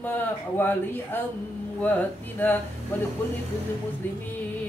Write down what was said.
ولأمواتنا ولكل المسلمين.